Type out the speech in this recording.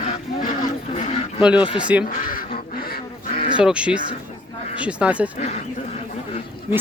097 46 16.